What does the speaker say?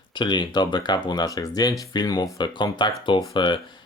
Czyli do backupu naszych zdjęć, filmów, kontaktów.